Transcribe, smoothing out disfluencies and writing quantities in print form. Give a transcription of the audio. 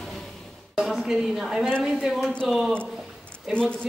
La mascherina è veramente molto emozionante.